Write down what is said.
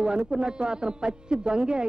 అనుకున్నట్టు అతను పచ్చి దొంగే.